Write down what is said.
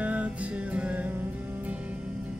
같은 행동.